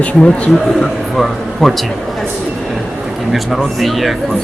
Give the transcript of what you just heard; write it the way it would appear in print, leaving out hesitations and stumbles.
В Коті. Такий міжнародний є.